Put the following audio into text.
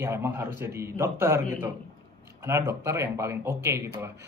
Ya emang harus jadi dokter gitu. Karena dokter yang paling oke gitu lah.